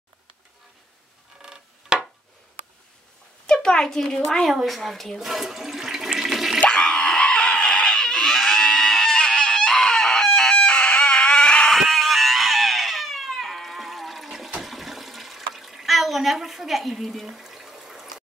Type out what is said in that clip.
Goodbye, Doodoo. I always loved you. I will never forget you, Doodoo.